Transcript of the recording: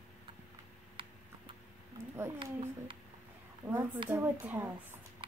Like, seriously. Let's do a test.